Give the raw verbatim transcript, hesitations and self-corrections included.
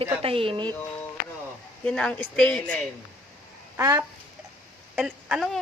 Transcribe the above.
Ko tahimik. Yun ang stage. Ah, el- anong